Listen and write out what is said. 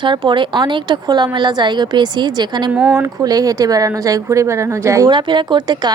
আসার পরে অনেকটা খোলামেলা জায়গা পেয়েছি, যেখানে মন খুলে হেঁটে বেড়ানো যায়, ঘুরে বেড়ানো যায়। ঘোরাফেরা করতে কার